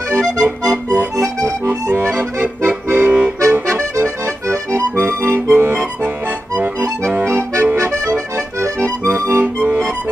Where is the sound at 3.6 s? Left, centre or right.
Right.